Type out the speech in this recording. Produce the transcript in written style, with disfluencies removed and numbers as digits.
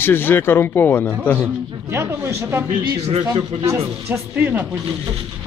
Більшість вже корумпована. Так. Я думаю, що там не більшість, там частина поділила.